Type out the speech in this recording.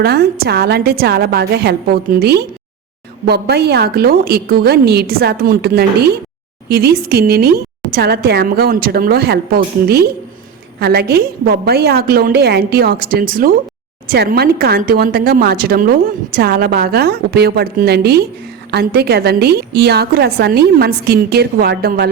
కూడా చాలా అంటే చాలా బాగా హెల్ప్ అవుతుంది. బొబ్బాయి ఆకులో ఎక్కువగా నీటి శాతం ఉంటుందండి. ఇది స్కిన్ని చాలా తేమగా ఉంచడంలో హెల్ప్ అవుతుంది. అలాగే బొబ్బాయి ఆకులో ఉండే యాంటీ ఆక్సిడెంట్స్లు చర్మాన్ని కాంతివంతంగా మార్చడంలో చాలా బాగా ఉపయోగపడుతుందండి. అంతే కదండి, ఈ ఆకు రసాన్ని మన స్కిన్ కేర్కి వాడడం వల్ల.